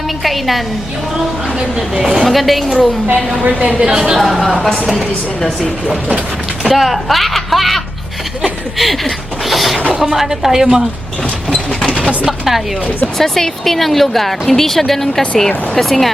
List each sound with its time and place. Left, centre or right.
0.2 s a woman's voice: centre
1.5 s a woman's voice: centre
2.2 s a woman's voice: centre
3.8 s a woman's voice: right
4.2 s a woman's voice: centre
6.6 s a sound: centre
6.8 s a woman's voice: centre
8.8 s a sound: centre
9.9 s a woman's voice: centre
11.9 s speech: left
12.2 s a woman's voice: centre
13.1 s a woman's voice: centre